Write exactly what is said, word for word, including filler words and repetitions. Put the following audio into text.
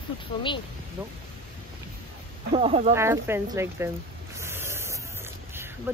Food for me. No. I have friends like them.